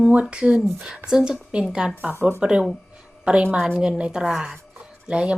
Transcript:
งวดขึ้น ซึ่งจะเป็นการปรับลดปริมาณเงินในตลาด และยัง